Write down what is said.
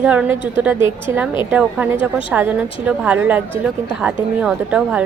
ধরনের জুতোটা দেখছিলাম, এটা ওখানে যখন সাজানো ছিল ভালো লাগছিল, কিন্তু হাতে নিয়ে অতটাও ভালো।